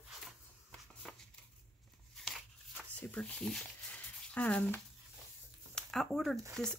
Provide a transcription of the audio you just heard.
Super cute. I ordered this